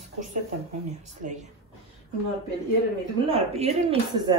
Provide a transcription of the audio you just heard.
Ko'rsataman uni ham sizlarga. Gulnora opa erimaydi. Gulnora opa, erinmaysiz.